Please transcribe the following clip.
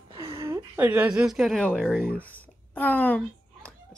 Like, that's just kind of hilarious.